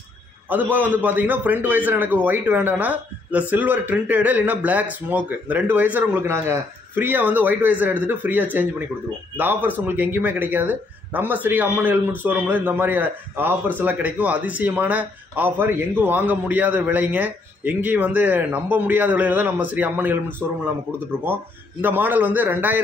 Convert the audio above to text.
அதுபோக வந்து பார்த்தீங்கன்னா ஃப்ரண்ட் வைசர் எனக்கு ஒயிட் வேண்டாம்னா இல்லை சில்வர் ட்ரிண்டேடு இல்லைன்னா பிளாக் ஸ்மோக்கு, இந்த ரெண்டு வைசர் உங்களுக்கு நாங்கள் ஃப்ரீயாக வந்து ஒயிட் வைசர் எடுத்துகிட்டு ஃப்ரீயாக சேஞ்ச் பண்ணி கொடுத்துருவோம். இந்த ஆஃபர்ஸ் உங்களுக்கு எங்கேயுமே கிடைக்காது. நம்ம ஸ்ரீ அம்மன் ஹெல்மெட் ஷோரூமில் இந்த மாதிரி ஆஃபர்ஸ் எல்லாம் கிடைக்கும். அதிசயமான ஆஃபர், எங்கும் வாங்க முடியாத விலைங்க, எங்கேயும் வந்து நம்ப முடியாத விலையில தான் நம்ம ஸ்ரீ அம்மன் ஹெல்மெட் ஷோரூமில் நம்ம கொடுத்துட்ருக்கோம். இந்த மாடல் வந்து 2000.